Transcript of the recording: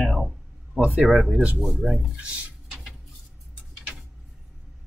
Now. Well, theoretically, it is wood, right?